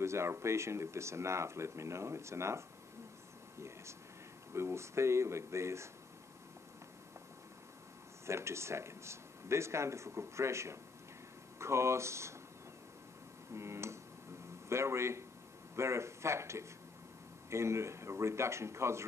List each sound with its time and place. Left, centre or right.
0.0 s speech: right
3.5 s a sound: right
4.6 s speech: right
8.3 s speech: right
13.5 s a sound: right
14.7 s speech: right